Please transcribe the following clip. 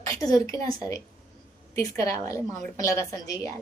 ఒక్కటి దొరికినా సరే తీసుకురావాలి, మామిడి పండ్ల రసం చేయాలి.